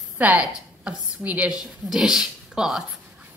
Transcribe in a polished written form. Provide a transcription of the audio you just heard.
Set of Swedish dishcloths.